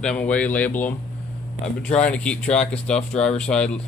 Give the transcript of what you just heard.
Them away, label them. I've been trying to keep track of stuff, driver's side.